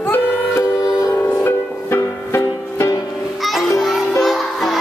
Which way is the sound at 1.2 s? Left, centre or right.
Left.